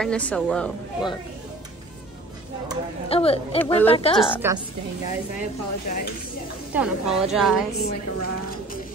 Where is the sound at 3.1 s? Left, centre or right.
Centre.